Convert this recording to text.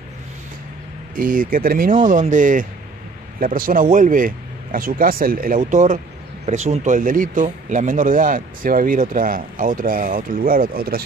Y que terminó donde la persona vuelve a su casa, el autor presunto del delito, la menor de edad se va a vivir a otro lugar, a otra